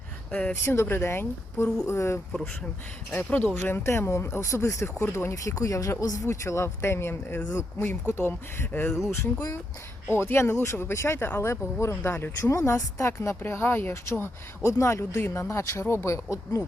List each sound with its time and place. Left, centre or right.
0.3 s speech: centre
0.5 s a woman's voice: left
3.3 s a woman's voice: left
9.1 s a woman's voice: left
12.5 s a woman's voice: left